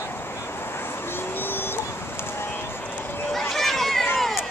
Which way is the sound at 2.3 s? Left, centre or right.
Left.